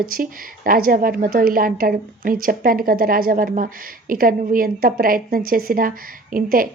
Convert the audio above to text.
వచ్చి రాజావర్మతో ఇలా అంటాడు, నేను చెప్పాను కదా రాజావర్మ, ఇక నువ్వు ఎంత ప్రయత్నం చేసినా ఇంతే.